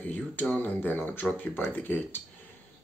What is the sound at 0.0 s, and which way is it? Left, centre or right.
Speech, left.